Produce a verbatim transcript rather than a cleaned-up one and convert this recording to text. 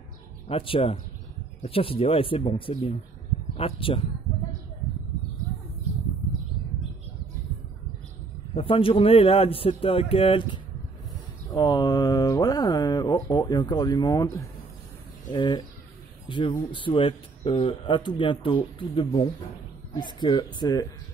Atcha. Atcha, c'est dire, ouais, c'est bon, c'est bien. Atcha. La fin de journée, là, à dix-sept heures et quelques. Euh, voilà, oh, oh, il y a encore du monde. Et je vous souhaite euh, à tout bientôt, tout de bon, puisque c'est